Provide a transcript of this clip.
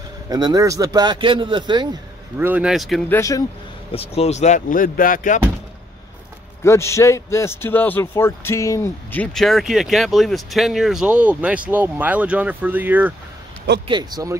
And then there's the back end of the thing. Really nice condition. Let's close that lid back up. Good shape, this 2014 Jeep Cherokee. I can't believe it's 10 years old. Nice low mileage on it for the year. Okay, so I'm gonna